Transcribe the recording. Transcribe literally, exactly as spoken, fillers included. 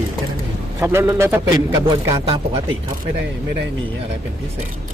แค่นั้นเอง ครับแล้วแล้วแล้ว ก็เป็นกระบวนการตามปกติครับไม่ได้ไม่ได้มีอะไรเป็นพิเศษ